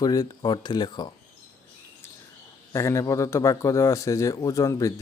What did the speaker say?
বিপরীত অর্থে লেখ। এখানে প্রদত্ত বাক্য দেওয়া আছে যে ওজন বৃদ্ধি।